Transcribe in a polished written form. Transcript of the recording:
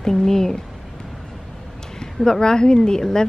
New. We've got Rahu in the 11th.